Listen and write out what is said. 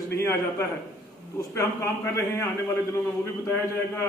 नहीं आ जाता है, तो उस पर हम काम कर रहे हैं। आने वाले दिनों में वो भी बताया जाएगा।